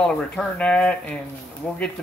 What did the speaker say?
To return that, and we'll get the